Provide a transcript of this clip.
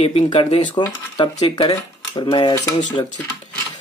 Tapping कर दें इसको, तब चेक करें। और मैं ऐसे ही सुरक्षित।